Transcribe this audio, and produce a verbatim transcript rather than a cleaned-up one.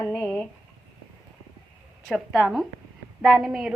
చెప్తాము. దాన్ని మీరు.